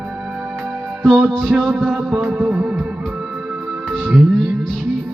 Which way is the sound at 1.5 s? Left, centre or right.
Right.